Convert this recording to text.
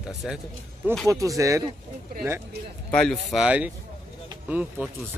Tá certo? 1.0, né? Palio Fire 1.0.